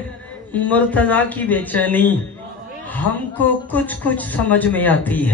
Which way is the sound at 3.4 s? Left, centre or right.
Centre.